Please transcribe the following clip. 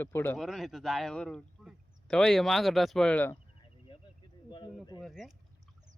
पुढं. वरून येतो जाळ्यावरून. तेव्हा हे मागं रस पडलं. उचलू नको वर रे.